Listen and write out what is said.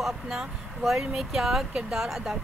अपना वर्ल्ड में क्या किरदार अदा।